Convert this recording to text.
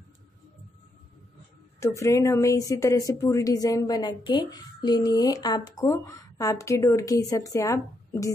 तो फ्रेंड, हमें इसी तरह से पूरी डिज़ाइन बना के लेनी है। आपको आपके डोर के हिसाब से आप।